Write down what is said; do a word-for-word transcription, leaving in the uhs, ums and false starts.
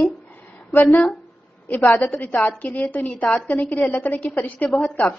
वरना इबादत और इताअत के लिए तो इताअत करने के लिए अल्लाह ताला के फरिश्ते बहुत काफ़ी।